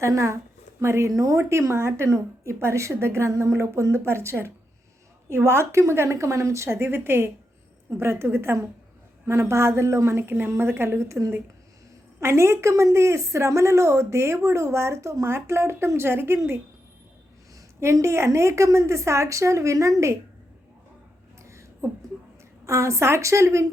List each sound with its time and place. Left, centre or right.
0.0 s a woman's voice: right
17.7 s a woman's voice: right
22.6 s a woman's voice: right